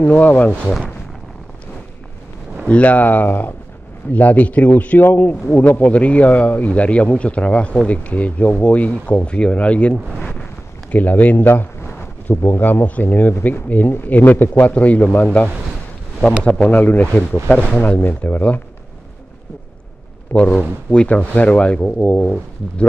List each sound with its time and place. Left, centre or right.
0.0 s speech: left
2.7 s speech: left
10.9 s a sound: left
12.4 s speech: left
20.3 s speech: left